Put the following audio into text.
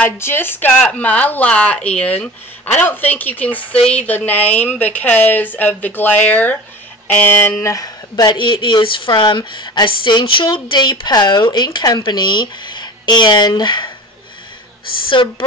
I just got my light in. I don't think you can see the name because of the glare, but it is from Essential Depot and Company in